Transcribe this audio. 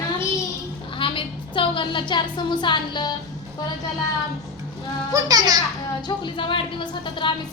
आम्ही चौघांना चार समोसा आणलं. परत त्याला छोकलीचा वाढदिवस होता तर आम्ही.